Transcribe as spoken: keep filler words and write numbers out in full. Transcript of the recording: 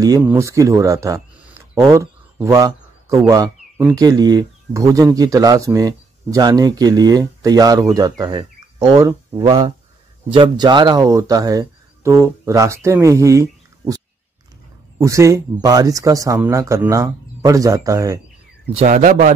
लिए मुश्किल हो रहा था और वह कौवा उनके लिए भोजन की तलाश में जाने के लिए तैयार हो जाता है। और वह जब जा रहा होता है तो रास्ते में ही उस, उसे बारिश का सामना करना पड़ जाता है। ज़्यादा बारिश।